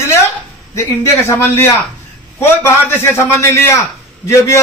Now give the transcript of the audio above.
लिया, इंडिया का सामान लिया, कोई बाहर देश का सामान नहीं लिया। जेबीएल।